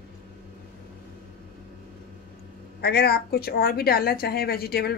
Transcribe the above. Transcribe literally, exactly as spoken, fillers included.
अगर आप कुछ और भी डालना चाहें वेजिटेबल।